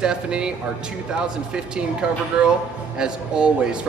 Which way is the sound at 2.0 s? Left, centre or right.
Centre.